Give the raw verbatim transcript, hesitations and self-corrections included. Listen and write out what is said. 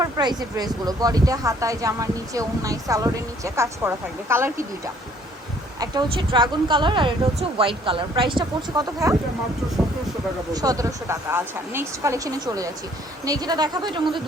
প্রাইসের ড্রেসগুলো বডিতে, হাতায়, জামার নিচে, ওড়নায়, সালোয়ারের নিচে কাজ করা থাকবে। কালার কি দুইটা? একটা হচ্ছে ড্রাগন কালার আর এটা হচ্ছে হোয়াইট কালার। প্রাইসটা পড়ছে কত ভাইয়া? এটা মাত্র সতেরোশো টাকা পড়বে। সতেরোশো টাকা। আচ্ছা, নেক্সট কালেকশনে চলে যাচ্ছি। নেক্সট যেটা দেখাবো, এটার মধ্যে।